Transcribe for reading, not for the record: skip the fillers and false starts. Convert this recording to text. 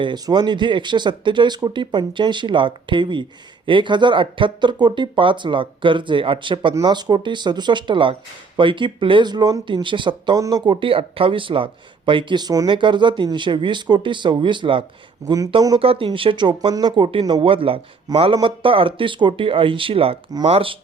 स्वनिधी 147 कोटी 85 लाख, ठेवी 1078 कोटी 5 लाख, कर्जे 850 कोटी 67 लाख, पैकी प्लेज लोन 357 कोटी 28 लाख, पैकी सोने कर्ज 320 कोटी 26 लाख, गुंतवणुका 354 कोटी 90 लाख, मालमत्ता 38 कोटी 80 लाख. मार्च.